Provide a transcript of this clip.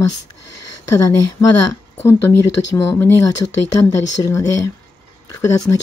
ます。ただね、まだコント見るときも胸がちょっと痛んだりするので、複雑な。